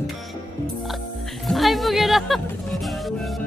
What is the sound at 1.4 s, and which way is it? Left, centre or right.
Music, centre.